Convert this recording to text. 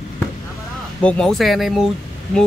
Một mẫu xe này mua.